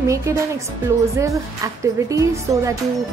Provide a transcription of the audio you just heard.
Make it an explosive activity so that you